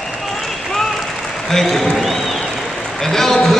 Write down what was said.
Thank you. And now,